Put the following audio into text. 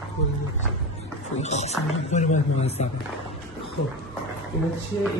خواستم دوباره باید معذبم. خب اینا چیه؟